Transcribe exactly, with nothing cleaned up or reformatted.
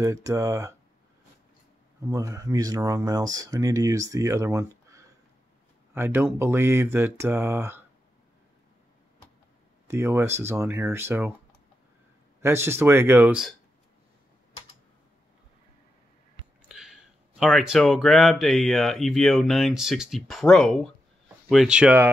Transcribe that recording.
That uh, I'm, I'm using the wrong mouse. I need to use the other one. I don't believe that uh, the O S is on here, so that's just the way it goes. All right, so I grabbed a uh, E V O nine sixty Pro, which uh,